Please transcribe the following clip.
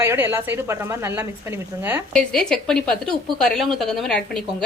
காயோட எல்லா சைடும் படுற மாதிரி நல்லா மிக்ஸ் பண்ணி விட்டுருங்க. டேஸ்டே செக் பண்ணி பார்த்துட்டு உப்பு காரெல்லாம் உங்களுக்கு தகுந்த மாதிரி ஆட் பண்ணிக்கோங்க.